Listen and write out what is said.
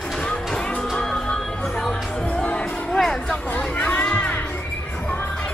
不会很重口味。